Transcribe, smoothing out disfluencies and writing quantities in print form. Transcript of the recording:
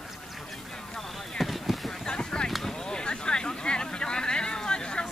That's right. That's right. And we don't want anyone.